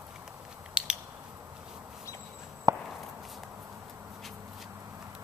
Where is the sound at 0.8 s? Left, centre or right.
Centre.